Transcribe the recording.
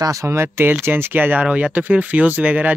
Transformer में तेल change किया जा रहा हो या तो फिर फ्यूज़ वगैरह।